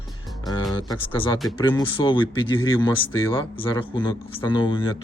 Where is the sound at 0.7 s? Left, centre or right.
Centre.